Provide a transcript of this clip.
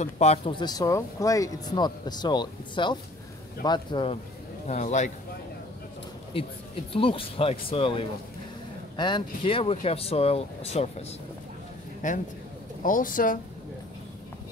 Part of the soil. Clay, it's not the soil itself, but like it looks like soil even. And here we have soil surface. And also